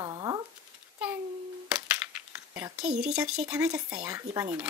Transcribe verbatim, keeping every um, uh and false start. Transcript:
짠! 이렇게 유리 접시에 담아줬어요. 이번에는